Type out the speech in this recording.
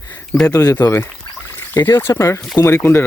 ভেতরে যেতে হবে। এটি হচ্ছে আপনার কুমারীকুণ্ডের।